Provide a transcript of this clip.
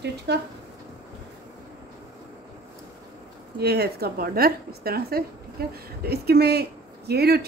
Stitch का। ये है इसका बॉर्डर इस तरह से, ठीक है। तो इसके में ये जो